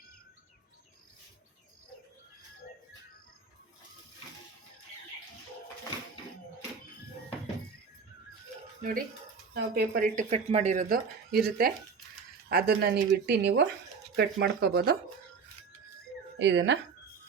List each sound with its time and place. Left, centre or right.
8.8 s speech: right
10.2 s speech: right
16.4 s speech: right